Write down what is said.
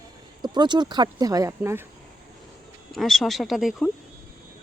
তো প্রচুর খাটতে হয় আপনার। আর শশাটা দেখুন।